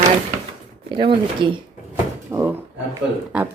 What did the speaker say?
আর এটার মধ্যে কি? ও। অ্যাপল।